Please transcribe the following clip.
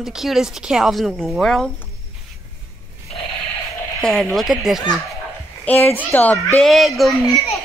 The cutest calves in the world. And look at this one. It's the big.